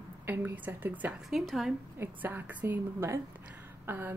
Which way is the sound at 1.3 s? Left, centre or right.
Centre.